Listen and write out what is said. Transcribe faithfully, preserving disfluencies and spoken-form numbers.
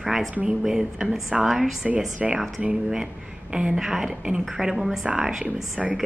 Surprised me with a massage. So yesterday afternoon we went and had an incredible massage. It was so good.